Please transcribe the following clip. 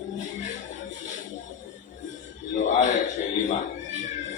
ဒီလိုအားတဲ့အချိန်လေးမှာ။